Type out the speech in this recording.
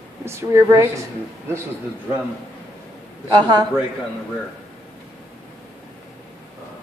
Mr. Rear brakes? This is the drum. This is the brake on the rear.